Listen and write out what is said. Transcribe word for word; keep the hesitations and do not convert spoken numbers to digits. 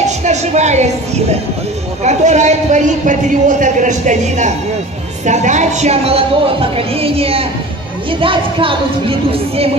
Вечно живая сила, которая творит патриота-гражданина. Задача молодого поколения — не дать кануть в лету всем.